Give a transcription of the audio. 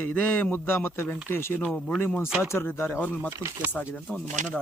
ಇದೇ ಮುದ್ದ ಮತ್ತು ವೆಂಕಟೇಶ್ ಏನು ಮುರಳಿ ಮೋಹನ್ ಸಹಚರರಿದ್ದಾರೆ, ಅವ್ರ ಮೇಲೆ ಮತ್ತೊಂದು ಕೇಸ್ ಆಗಿದೆ ಅಂತ ಒಂದು ಮನ್ನಡ.